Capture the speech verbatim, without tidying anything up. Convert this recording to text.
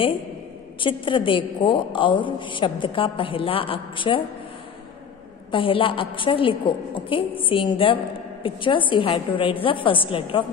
चित्र देखो और शब्द का पहला अक्षर पहला अक्षर लिखो. Okay, seeing the pictures, you have to write the first letter of.